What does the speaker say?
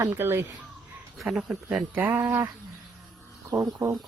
นกันเลย ค่ะเนาะเพื่อนๆจ้า โค้งโค้ง